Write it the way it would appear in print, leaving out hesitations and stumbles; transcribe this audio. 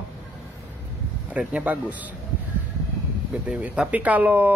Rate-nya bagus BTW. Tapi kalau